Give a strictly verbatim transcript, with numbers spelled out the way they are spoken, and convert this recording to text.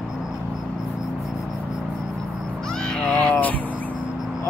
Oh.